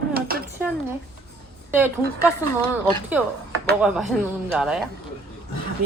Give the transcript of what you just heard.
또 취했네. 근데 돈가스는 어떻게 먹어야 맛있는 건지 알아요?